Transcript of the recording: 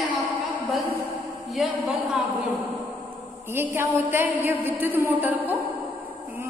आपका बल या बल आघूर्ण, ये क्या होता है? ये विद्युत मोटर को